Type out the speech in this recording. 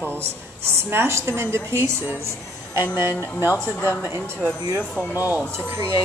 Smashed them into pieces, and then melted them into a beautiful mold to create.